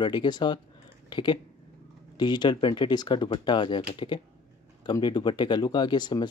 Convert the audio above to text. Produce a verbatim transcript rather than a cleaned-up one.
के साथ, ठीक है। डिजिटल प्रिंटेड इसका दुपट्टा आ जाएगा, ठीक है। कंप्लीट दुपट्टे का लुक आ गया।